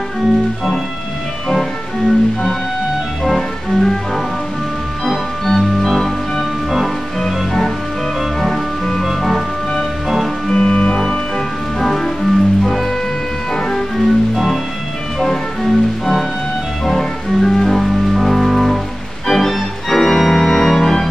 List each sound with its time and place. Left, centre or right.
3.3 s music: centre
5.0 s music: centre
10.5 s music: left
11.0 s music: centre
13.9 s music: centre
19.2 s organ: centre